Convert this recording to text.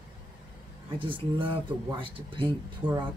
I just love to watch the paint pour out.